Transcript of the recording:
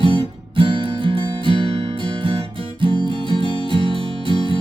(no speech)